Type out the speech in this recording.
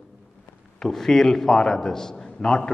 To feel for others, not to.